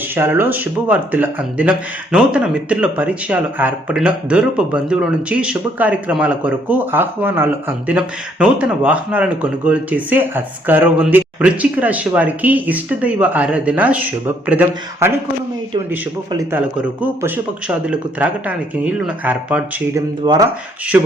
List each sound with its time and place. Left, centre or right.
0.1 s speech: centre
16.3 s speech: centre
20.2 s speech: centre
20.9 s speech: centre